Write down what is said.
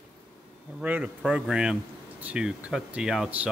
I wrote a program to cut the outside.